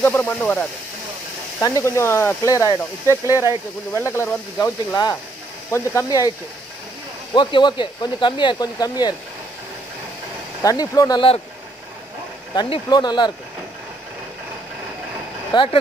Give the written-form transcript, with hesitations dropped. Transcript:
இதுக்கப்புறம் மண் வராது, தண்ணி கொஞ்சம் கிளியர் ஆகிடும். இப்போ கிளியர் ஆகிடுச்சு, கொஞ்சம் வெள்ளை கலர் வந்து கவனிச்சிங்களா? கொஞ்சம் கம்மி ஆயிடுச்சு. ஓகே ஓகே, கொஞ்சம் கம்மியாக இருக்கு, கொஞ்சம் கம்மியாக இருக்குது. தண்ணி ஃப்ளோ நல்லா இருக்கு, தண்ணி ஃப்ளோ நல்லா இருக்கு. டிராக்டர்.